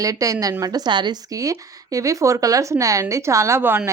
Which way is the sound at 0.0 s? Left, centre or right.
Right.